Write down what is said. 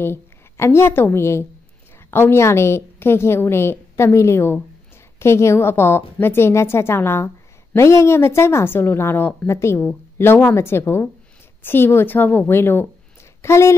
အမျက်တုံမိရင်အုံမြလည်းခင်ခင်ဦးနဲ့သမီးလေးကိုခင်ခင်ဦးအပေါ်မကျေနပ်ချက်ကြောင့်လားမရင်ငယ်မကြိုက်ပါဆိုလို့လားတော့မသိဘူးလုံးဝမချစ်ဘူးချီဖို့ချောဖို့ဝေးလို့ခလေး။